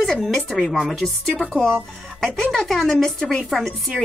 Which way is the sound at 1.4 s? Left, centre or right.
Centre.